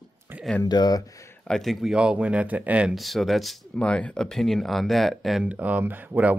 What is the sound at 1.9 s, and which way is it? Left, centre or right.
Speech, right.